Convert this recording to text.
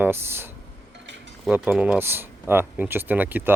Клапан у нас. А, він частина кіта.